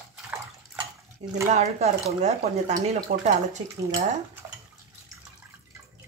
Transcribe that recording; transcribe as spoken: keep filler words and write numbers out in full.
இதெல்லாம் அழுக்காக இருக்குங்க, கொஞ்சம் தண்ணியில் போட்டு அலசிக்குங்க.